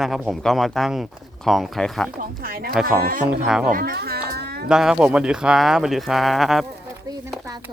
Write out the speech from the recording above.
นะครับผมก็มาตั้งของขาย ของขายนะคะ ขายของช่วงเช้าผม ได้ครับผมสวัสดีครับสวัสดีครับ เป๊ปซี่น้ำตาล.